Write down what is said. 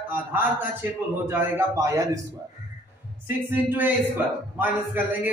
आधार का क्षेत्रफल हो जाएगा pi r square, 6 into a square, minus कर लेंगे।